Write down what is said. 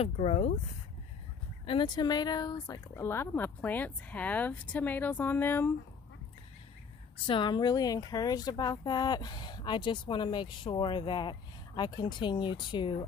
Of growth in the tomatoes, like a lot of my plants have tomatoes on them, so I'm really encouraged about that. I just want to make sure that I continue to